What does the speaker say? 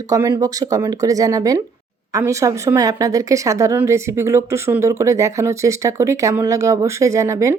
Comment বক্সে comment করে জানাবেন। আমি সবসময় আপনাদেরকে সাধারণ রেসিপিগুলো একটু সুন্দর করে দেখানোর চেষ্টা করি, কেমন লাগে অবশ্যই জানাবেন।